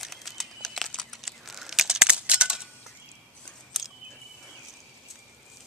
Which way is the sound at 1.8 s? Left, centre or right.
Centre.